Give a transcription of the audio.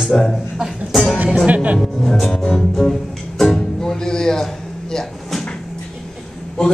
That. You want to do the, yeah.